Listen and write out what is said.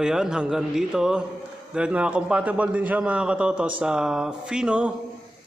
Ayan, hanggang dito. Then compatible din siya mga katoto sa Fino.